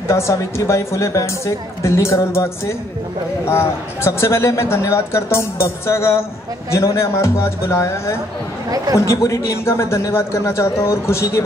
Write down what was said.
The Savitribai Phule band से, दिल्ली करोल बाग से। सबसे पहले मैं धन्यवाद करता हूँ बप्सा का, जिन्होंने हमारे को आज बुलाया है। उनकी पूरी टीम का मैं धन्यवाद करना चाहता हूँ। और खुशी की।